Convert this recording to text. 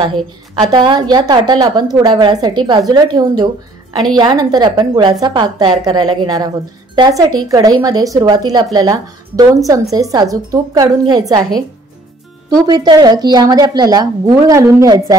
आहे. आता या ताटाला आपण थोड्या वेळासाठी बाजूला ठेवून देऊ आणि यानंतर आपण गुळाचा पाक तयार करायला घेणार आहोत. त्यासाठी कढईमध्ये सुरुवातीला आपल्याला 2 चमचे साजूक तूप काढून घ्यायचं आहे. तूप वितळलं की यामध्ये आपल्याला गूळ घालून घ्यायचा.